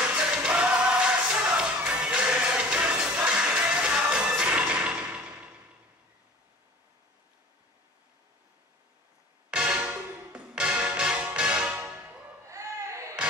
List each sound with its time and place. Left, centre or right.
0.0 s music: centre
9.6 s music: centre
12.4 s a sound: right